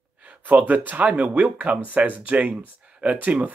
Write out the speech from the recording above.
For the time will come, says Timothy.